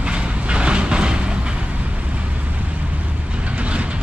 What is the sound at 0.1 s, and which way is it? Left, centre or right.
Train, right.